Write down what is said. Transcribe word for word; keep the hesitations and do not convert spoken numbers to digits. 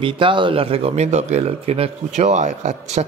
Invitado, les recomiendo que el que no escuchó, acá ya.